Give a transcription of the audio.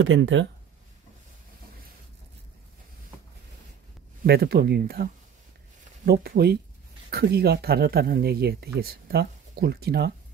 밴드 매듭법입니다. 로프의 크기가 다르다는 얘기가 되겠습니다. 굵기나.